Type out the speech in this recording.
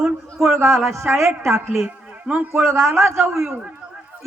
कोळगावला शाळेत टाकले. मग कोळगावला जाऊ येऊ.